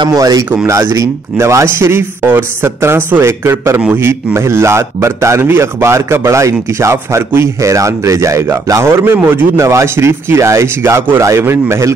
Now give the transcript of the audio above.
अस्सलामुअलैकुम नाजरीन, नवाज शरीफ और 1700 एकड़ पर मुहीत महल्लात बरतानवी अखबार का बड़ा इंकशाफ, हर कोई हैरान रह जाएगा। लाहौर में मौजूद नवाज शरीफ की रिहाइश गाह को रायविंड महल।